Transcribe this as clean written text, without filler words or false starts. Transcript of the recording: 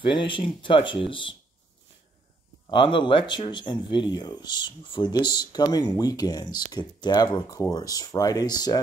Finishing touches on the lectures and videos for this coming weekend's Cadaver course, Friday, Saturday.